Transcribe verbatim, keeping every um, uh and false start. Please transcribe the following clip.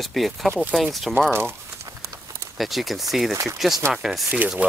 Just be a couple things tomorrow that you can see that you're just not gonna see as well.